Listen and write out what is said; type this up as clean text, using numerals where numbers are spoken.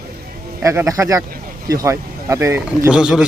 একা দেখা যাক কি হয় তাতে। প্রশাসনের।